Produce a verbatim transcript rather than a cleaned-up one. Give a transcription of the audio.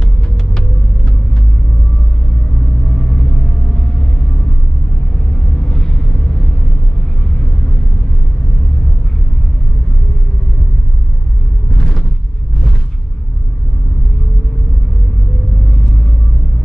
(no speech)